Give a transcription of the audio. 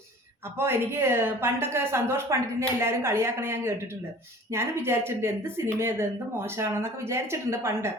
അപ്പോൾ എനിക്ക് പണ്ടൊക്കെ സന്തോഷ് പണ്ഡിറ്റിനെ എല്ലാവരും കളിയാക്കണ ഞാൻ കേട്ടിട്ടുണ്ട്. ഞാനും വിചാരിച്ചിട്ടുണ്ട് എന്ത് സിനിമ ഇത്, എന്ത് മോശമാണെന്നൊക്കെ വിചാരിച്ചിട്ടുണ്ട് പണ്ട്.